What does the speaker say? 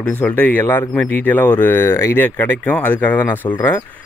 அப்படின்னு சொல்லிட்டு எல்லாருக்குமே டீட்டெயிலாக ஒரு ஐடியா கிடைக்கும். அதுக்காக தான் நான் சொல்கிறேன்.